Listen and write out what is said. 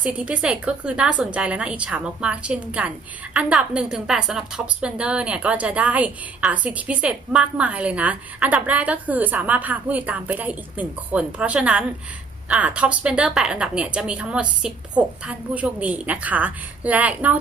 สิทธิพิเศษก็คือน่าสนใจและน่าอิจฉามากๆ เช่นกัน อันดับ 1-8สำหรับ Top Spender เนี่ยก็จะได้สิทธิพิเศษมากมายเลยนะ อันดับแรกก็คือสามารถพาผู้ติดตามไปได้อีก 1 คน เพราะฉะนั้นTop Spender 8 อันดับเนี่ยจะมีทั้งหมด 16 ท่านผู้โชคดีนะคะ และนอก